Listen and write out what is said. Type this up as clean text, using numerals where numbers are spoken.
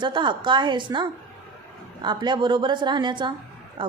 तर हक्क आहेच ना आपल्याबरोबरच राहण्याचा.